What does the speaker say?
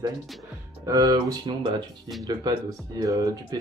Ou sinon, bah, tu utilises le pad aussi du PC.